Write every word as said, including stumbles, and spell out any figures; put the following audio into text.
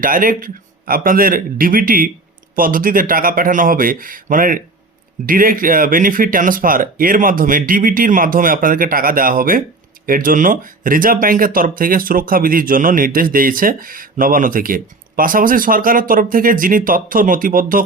Direct আপনাদের DBT পদ্ধতিতে টাকা পাঠানো হবে, মানে direct benefit transfer এর মাধ্যমে, ডিবিটির মাধ্যমে আপনাদেরকে টাকা দেওয়া হবে। এর জন্য রিজার্ভ ব্যাংকের তরফ থেকে সুরক্ষা বিধির জন্য নির্দেশ দিয়েছে নবান্ন থেকে। পাশাপাশি সরকারের তরফ থেকে যিনি তথ্য নথিবদ্ধ।